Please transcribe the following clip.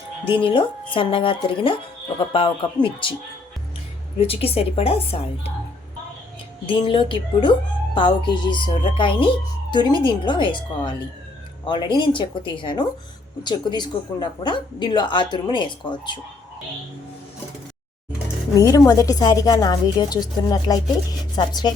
దీనిలో సన్నగా తరిగిన ఒక పావు కప్పు మిర్చి, రుచికి సరిపడా సాల్ట్. దీనిలోకి ఇప్పుడు పావు కేజీ సొరకాయని తురిమి దీంట్లో వేసుకోవాలి. ఆల్రెడీ నేను చెక్కు తీసాను. చెక్కు తీసుకోకుండా కూడా దీనిలో ఆ తురుమును వేసుకోవచ్చు. మీరు మొదటిసారిగా నా వీడియో చూస్తున్నట్లయితే సబ్స్క్రైబ్.